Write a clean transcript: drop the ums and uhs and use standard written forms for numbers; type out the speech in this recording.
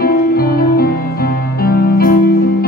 (no speech)